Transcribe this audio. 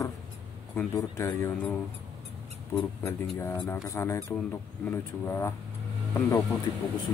Guntur Daryono Purbalingga. Nah, ke sana itu untuk menuju arah Pendopo Dipokusumo.